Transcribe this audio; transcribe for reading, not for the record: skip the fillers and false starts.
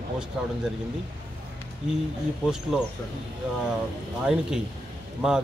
Post రావడం జరిగింది. ఈ పోస్ట్లో ఆయనకి మా